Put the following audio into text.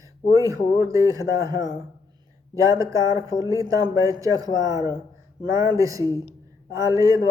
ਕੋਈ ਹੋਰ ਦੇਖਦਾ ਹਾਂ। ਜਦ ਕਾਰ ਖੋਲ੍ਹੀ ਤਾਂ ਵਿੱਚ ਅਖ਼ਬਾਰ ਨਾ ਦਿਸੀ। ਆਲੇ।